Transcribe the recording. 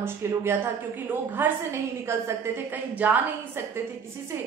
मुश्किल हो गया था, क्योंकि लोग घर से नहीं निकल सकते थे, कहीं जा नहीं सकते थे, किसी से।